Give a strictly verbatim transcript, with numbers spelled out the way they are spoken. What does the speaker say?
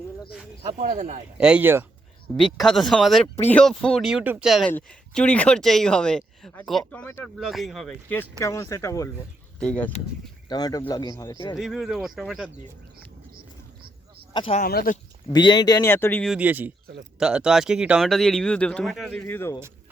এই যে বিখ্যাত তোমাদের প্রিয় food YouTube channel চুরি করছে এইভাবে। ক- টমেটোর ব্লগিং হবে, টেস্ট কেমন সেটা বলবো। ঠিক আছে, টমেটো ব্লগিং হবে, ঠিক আছে। রিভিউ দেবো টমেটো দিয়ে। আচ্ছা, আমরা তো বিরিয়ানি টিরিয়ানি এত রিভিউ দিয়েছি, তো তো আজকে কি টমেটো দিয়ে রিভিউ দেবো তুমি? টমেটোর রিভিউ দেবো।